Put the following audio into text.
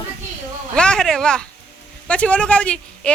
વાહ રે વાહ. પછી ઓલું ગાવજી.